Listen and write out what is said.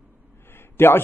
Der